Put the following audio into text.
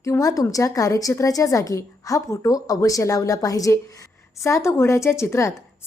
किंवा तुमच्या कार्यक्षेत्राच्या जागी हा फोटो अवश्य लावला पाहिजे. 7 घोड्याच्या चित्रात.